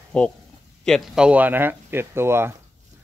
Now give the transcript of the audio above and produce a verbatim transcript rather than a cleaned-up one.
หกเจ็ดตัวนะฮะเจ็ดตัว